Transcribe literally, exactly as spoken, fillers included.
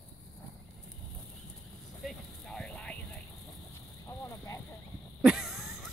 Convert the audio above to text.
She's so lazy. I want to back her.